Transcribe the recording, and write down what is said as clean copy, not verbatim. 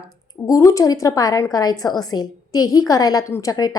गुरुचरित्र पारायण करायचं असेल तेही करायला तुमच्याकडे.